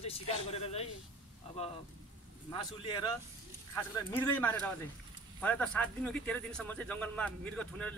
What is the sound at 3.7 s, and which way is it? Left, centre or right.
Speech, centre.